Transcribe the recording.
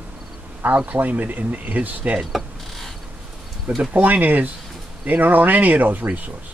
I'll claim it in his stead. But the point is, they don't own any of those resources.